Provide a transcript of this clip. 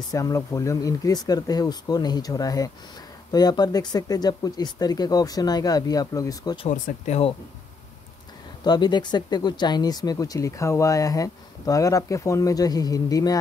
जिससे हम लोग वॉल्यूम इंक्रीज़ करते हैं उसको नहीं छोड़ा है। तो यहाँ पर देख सकते हैं जब कुछ इस तरीके का ऑप्शन आएगा अभी आप लोग इसको छोड़ सकते हो। तो अभी देख सकते हैं कुछ चाइनीज़ में कुछ लिखा हुआ आया है। तो अगर आपके फ़ोन में जो है हिंदी में।